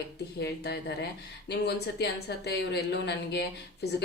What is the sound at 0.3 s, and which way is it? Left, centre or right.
Speech, left.